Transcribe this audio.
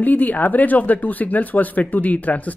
Only the average of the two signals was fed to the transistor.